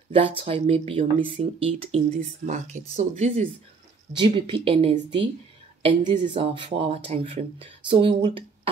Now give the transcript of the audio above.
That's why maybe you're missing it in this market. So this is GBPNZD, and this is our 4-hour time frame. So we would